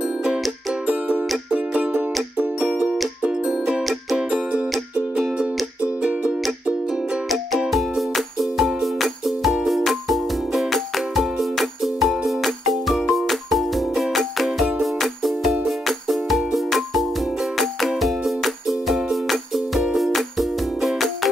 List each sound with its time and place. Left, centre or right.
0.8 s music: right
3.3 s music: centre
5.8 s music: right
7.2 s music: centre